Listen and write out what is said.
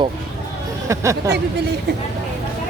Ba't tayo bibili?